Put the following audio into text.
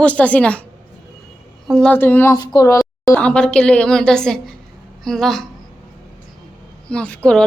বুঝতাছি না। আল্লাহ তুমি মাফ করো। আল্লাহ, আবার কে লেগে মনে আছে। আল্লাহ মাফ করো।